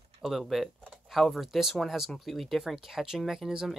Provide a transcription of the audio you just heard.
a little bit. However, this one has a completely different catching mechanism.